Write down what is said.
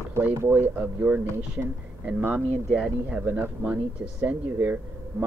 Playboy of your nation, and mommy and daddy have enough money to send you here.